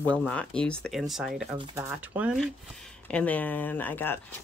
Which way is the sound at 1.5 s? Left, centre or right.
Centre.